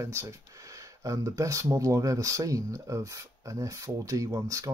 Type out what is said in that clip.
Expensive. And the best model I've ever seen of an F4D-1